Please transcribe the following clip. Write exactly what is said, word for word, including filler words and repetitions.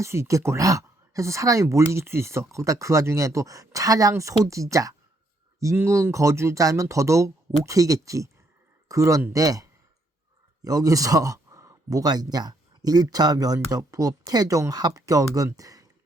수 있겠구나 해서 사람이 몰릴 수 있어. 거기다 그 와중에 또 차량 소지자, 인근 거주자면 더더욱 오케이겠지. 그런데 여기서 뭐가 있냐? 일 차 면접 후 최종 합격은.